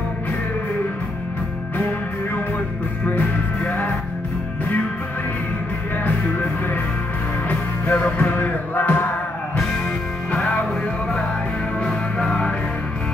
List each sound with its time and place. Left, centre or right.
3.1 s music: left
7.4 s music: left
11.8 s music: centre